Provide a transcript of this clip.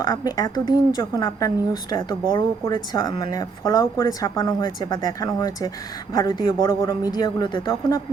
আপনি এতদিন যখন আপনার নিউজটা এত বড় করে মানে ফলাও করে ছাপানো হয়েছে বা দেখানো হয়েছে ভারতীয় বড় বড় মিডিয়াগুলোতে, তখন আপনি